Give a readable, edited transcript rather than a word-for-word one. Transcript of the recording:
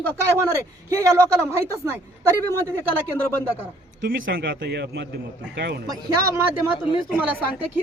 काय होणार आहे हे या लोकांना माहीतच नाही. तरी बी म्हणते हे कला केंद्र बंद करा. तुम्ही सांगा आता या माध्यमातून काय होणार? मग ह्या माध्यमातून मीच तुम्हाला सांगते की.